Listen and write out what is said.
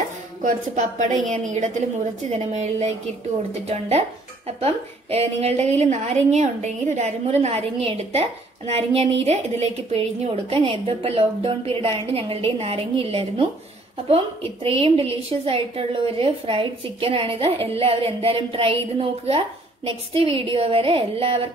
കുറച്ച് പപ്പടം ഇങ്ങനെ നീളത്തിൽ മുറിച്ച് ഇതിന് മേളിലേക്ക് ഇട്ട് കൊടുത്തിട്ടുണ്ട്. അപ്പം നിങ്ങളുടെ കയ്യിൽ നാരങ്ങ ഉണ്ടെങ്കിൽ ഒരു അരമുറി നാരങ്ങ എടുത്ത് നാരങ്ങ നീര് ഇതിലേക്ക് പിഴിഞ്ഞു കൊടുക്കുക. ഞാൻ ഇതിപ്പോൾ ലോക്ക്ഡൗൺ പീരീഡ് ആയതുകൊണ്ട് ഞങ്ങളുടെ നാരങ്ങ ഇല്ലായിരുന്നു. അപ്പം ഇത്രയും ഡെലീഷ്യസ് ആയിട്ടുള്ള ഒരു ഫ്രൈഡ് ചിക്കൻ ആണിത്. എല്ലാവരും എന്തായാലും ട്രൈ ചെയ്ത് നോക്കുക. നെക്സ്റ്റ് വീഡിയോ വരെ എല്ലാവർക്കും.